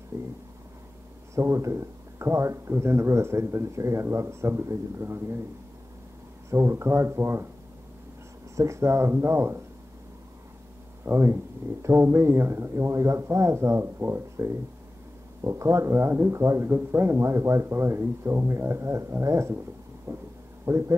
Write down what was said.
He sold it to Cart, who was in the real estate business here. He had a lot of subdivisions around here. He sold a cart for $6,000. Well, he told me he only got $5,000 for it, see. Well, Cart, well, I knew Cart was a good friend of mine, a white fellow, and he told me, I asked him, what did he pay?